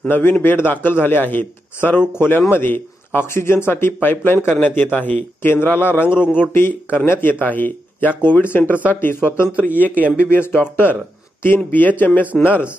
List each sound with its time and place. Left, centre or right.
0.1 s a man's voice: left
9.8 s a man's voice: left